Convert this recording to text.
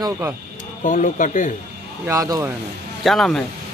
का। कौन लोग काटे हैं? यादव है ना। क्या नाम है?